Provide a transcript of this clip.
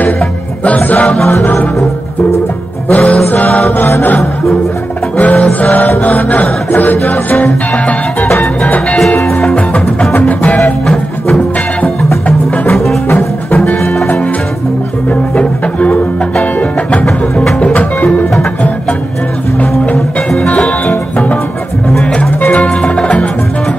Kò sọ́mọ náà, kò sọ́mọ náà, kò sọ́mọ náà tó jọ fún.